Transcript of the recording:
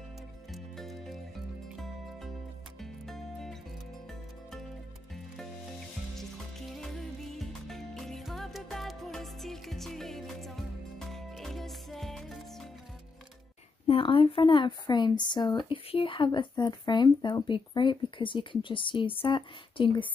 J'ai troqué les rubis et les robes de bal pour le style que tu aimais tant et le sel sur ma peau. Now I've run out of frames, so if you have a third frame that will be great because you can just use that doing the